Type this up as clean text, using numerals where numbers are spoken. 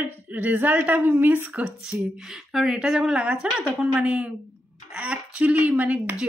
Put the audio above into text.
Result আমি miss করছি, কারণ এটা যখন লাগাচ্ছে না তখন মানে অ্যাকচুয়ালি মানে।